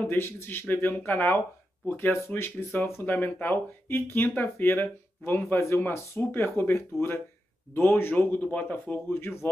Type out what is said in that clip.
Não deixe de se inscrever no canal, porque a sua inscrição é fundamental. E quinta-feira vamos fazer uma super cobertura do jogo do Botafogo de volta.